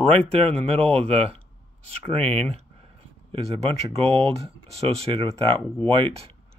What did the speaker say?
Right there in the middle of the screen is a bunch of gold associated with that white